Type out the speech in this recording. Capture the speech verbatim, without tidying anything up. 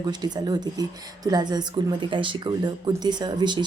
गोष्टी चालू होते की तुला आज स्कूलमध्ये काय शिकवलं, कोणते स विषय.